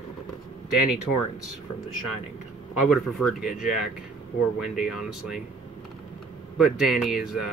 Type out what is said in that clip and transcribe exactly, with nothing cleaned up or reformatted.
Danny Torrance from The Shining. I would have preferred to get Jack or Wendy, honestly. But Danny is uh,